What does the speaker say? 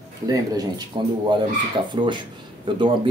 Lembra, gente, quando o arame fica frouxo, eu dou uma